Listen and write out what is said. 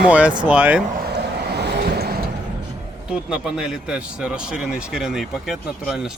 S-Line. Тут на панелі теж все розширений шкіряний пакет, натуральна.